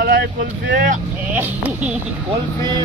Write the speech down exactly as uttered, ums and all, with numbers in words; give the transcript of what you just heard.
Kulfi kulfi.